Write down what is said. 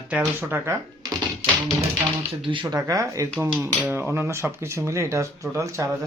1300 টাকা এবং এটার দাম হচ্ছে 200 টাকা। এরকম অন্যান্য সব কিছু মিলে এটা টোটাল 4000।